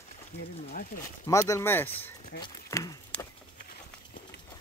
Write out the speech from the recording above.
Más del mes.